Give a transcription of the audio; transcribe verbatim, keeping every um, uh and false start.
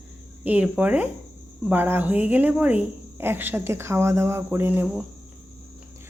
এরপরে বাড়া হয়ে গেলে পরেই একসাথে খাওয়া দাওয়া করে নেব।